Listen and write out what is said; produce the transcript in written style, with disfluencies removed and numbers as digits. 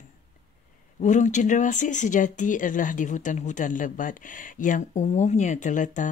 Burung cendrawasih sejati adalah di hutan-hutan lebat yang umumnya terletak